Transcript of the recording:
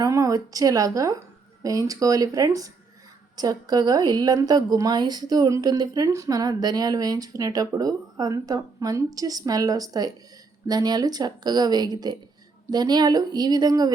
Aroma వచ్చేలాగా వేయించుకోవాలి friends. చక్కగా ఇల్లంతా గుమాయిస్తూ ఉంటుంది ఫ్రెండ్స్. మన ధనియాలు వేయించుకునేటప్పుడు అంత మంచి స్మెల్ వస్తాయి ధనియాలు చక్కగా వేగితే. ధనియాలు ఈ విధంగా.